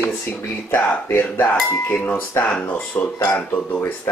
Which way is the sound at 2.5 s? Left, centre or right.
Left.